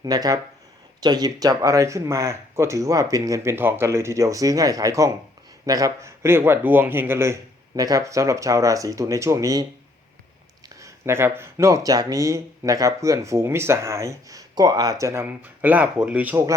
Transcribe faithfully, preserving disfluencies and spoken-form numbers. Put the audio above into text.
นะครับ จะหยิบจับอะไรขึ้นมาก็ถือว่าเป็นเงินเป็นทองกันเลยทีเดียวซื้อง่ายขายคล่องนะครับ เรียกว่าดวงเฮงกันเลยนะครับสำหรับชาวราศีตุลในช่วงนี้ นะครับ นอกจากนี้นะครับเพื่อนฝูงมิตรสหายก็อาจจะนำลาภผลหรือโชคลาภ